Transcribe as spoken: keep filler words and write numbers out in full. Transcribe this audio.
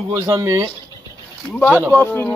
Nouvo zanmi. M pa twò fin.